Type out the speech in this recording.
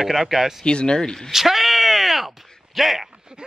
Check it out, guys. He's nerdy. Champ! Yeah!